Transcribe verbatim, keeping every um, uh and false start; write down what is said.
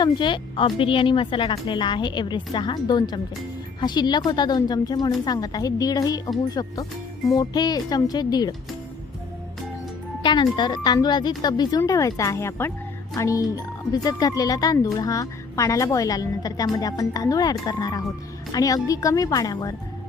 चमचे बिर्याणी मसाला टाकलेला आहे एव्हरेस्टचा, हा दोन चमचे. हा शिल्लक होता दोन चमचे म्हणून सांगत आहे, दीडही होऊ शकतो, मोठे चमचे दीड. त्यानंतर तांदूळ आधी भिजून ठेवायचा आहे आपण आणि भिजत घातलेला तांदूळ हा पाण्याला बॉईल आल्यानंतर त्यामध्ये आपण तांदूळ ॲड करणार आहोत आणि अगदी कमी पाण्यावर.